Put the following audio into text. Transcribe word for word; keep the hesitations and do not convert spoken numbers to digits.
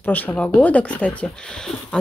Прошлого года, кстати.